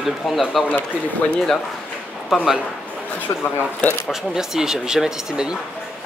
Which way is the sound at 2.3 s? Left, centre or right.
Centre.